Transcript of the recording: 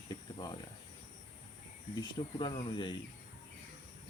দেখতে পাওয়া যায়। বিষ্ণু পুরাণ অনুযায়ী।